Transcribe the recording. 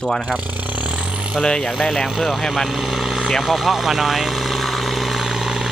ตัวนะครับ ก็เลยอยากได้แรงเพิ่มให้มันเสียงเพราะๆมาหน่อย